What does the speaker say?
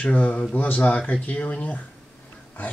Глаза какие у них. А